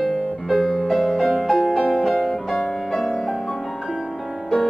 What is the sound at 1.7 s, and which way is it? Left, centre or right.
Music, centre.